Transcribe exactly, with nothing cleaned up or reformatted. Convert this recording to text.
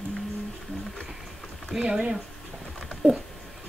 Leo, Leo.